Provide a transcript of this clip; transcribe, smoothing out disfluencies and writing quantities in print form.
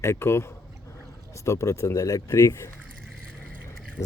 Eco, 100% elektryk.